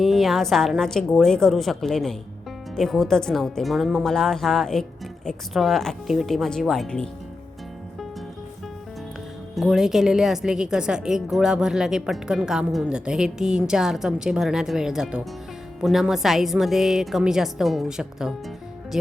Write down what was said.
मी या सारणाचे गोळे करू शकले नाही, ते होतच नव्हते, म्हणून मग मला ह्या एक एक्स्ट्रा ॲक्टिव्हिटी माझी वाढली. गोळे केलेले असले की कसं एक गोळा भरला की पटकन काम होऊन जातं. हे 3-4 चमचे भरण्यात वेळ जातो, पुन्हा मग साईजमध्ये कमी जास्त होऊ शकतं.